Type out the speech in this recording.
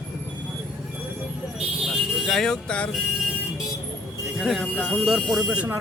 তো যাই হোক, তার এখানে আমরা সুন্দর পরিবেশনার।